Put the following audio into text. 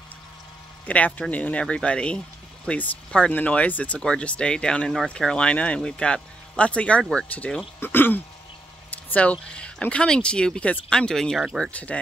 Good afternoon, everybody. Please pardon the noise. It's a gorgeous day down in North Carolina, and we've got lots of yard work to do. So I'm coming to you because I'm doing yard work today.